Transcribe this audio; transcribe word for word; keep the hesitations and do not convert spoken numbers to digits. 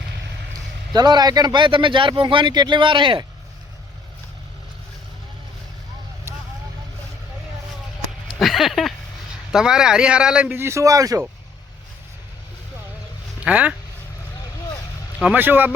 ચલો રાયકણ ભાઈ, તમે જાર પહોંચવાની કેટલી વાર હે? તમારે હરિહરા લઈને બીજી શું આવશો? હે, અમે શું?